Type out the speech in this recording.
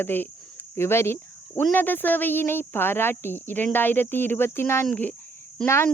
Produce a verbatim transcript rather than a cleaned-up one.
இவரின் உன்னத சேவையினை பாராட்டி இரண்டாயிரத்தி இருபத்தி நான்கு நான்கு.